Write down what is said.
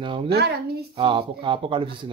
წინააღმდეგ. არა, მინის აპოკალიფსის.